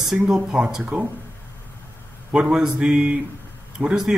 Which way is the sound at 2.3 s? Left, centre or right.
Centre.